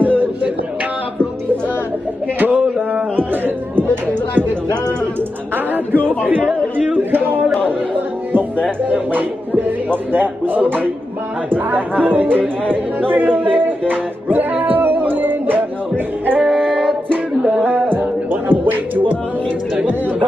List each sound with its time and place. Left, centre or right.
2.4 s a sound: right
3.2 s chatter: right
7.1 s a sound: right
9.8 s a man's voice: right
16.3 s female singing: centre
16.6 s music: centre
17.5 s music: right
17.9 s music: right